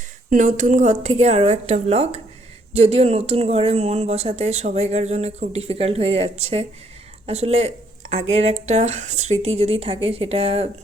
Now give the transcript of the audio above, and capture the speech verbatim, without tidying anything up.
নতুন ঘর থেকে আরও একটা ব্লগ। যদিও নতুন ঘরে মন বসাতে সবাইকার জন্য খুব ডিফিকাল্ট হয়ে যাচ্ছে। আসলে আগের একটা স্মৃতি যদি থাকে সেটা।